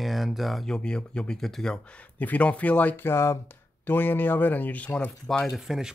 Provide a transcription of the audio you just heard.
And you'll be good to go. If you don't feel like doing any of it and you just want to buy the finished